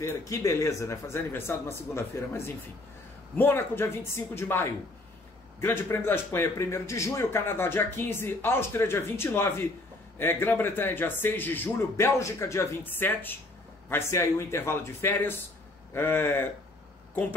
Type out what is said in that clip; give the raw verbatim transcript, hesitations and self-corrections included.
Que beleza, né? Fazer aniversário numa segunda-feira, mas enfim. Mônaco, dia vinte e cinco de maio. Grande Prêmio da Espanha, primeiro de junho. Canadá, dia quinze. Áustria, dia vinte e nove. É, Grã-Bretanha, dia seis de julho. Bélgica, dia vinte e sete. Vai ser aí o intervalo de férias. É, com